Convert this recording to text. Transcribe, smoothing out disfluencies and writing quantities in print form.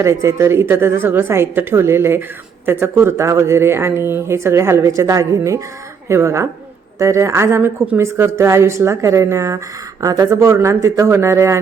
करायचं आहे. तर इथं त्याचं सगळं साहित्य ठेवलेलं आहे, त्याचा कुर्ता वगैरे आणि हे सगळे हलव्याचे दागिने, हे बघा. तर आज आम्ही खूप मिस करतोय आयुषला, कारण त्याचं बोरनान तिथं होणार आहे.